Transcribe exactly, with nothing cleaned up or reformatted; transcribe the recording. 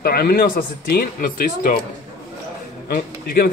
طبعا من نوصل ستين نعطي stop. إيش قد؟